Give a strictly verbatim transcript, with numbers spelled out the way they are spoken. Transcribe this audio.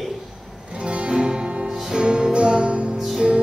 ชูวับชู